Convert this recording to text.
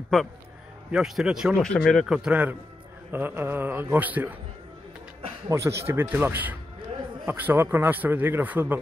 Pa, ja ću ti reći ono što mi je rekao trener gostiju. Možda će ti biti lakše. Ako se ovako nastavi da igra fudbal,